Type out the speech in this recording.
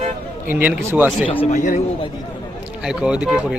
Indian কিছু আছে। আইকো ওইদিকে করে।